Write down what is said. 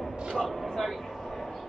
Sorry.